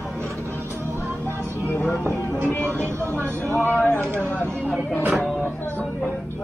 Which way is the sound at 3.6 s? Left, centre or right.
Left.